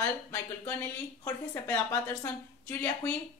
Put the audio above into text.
Michael Connelly, Jorge Zepeda Patterson, Julia Quinn.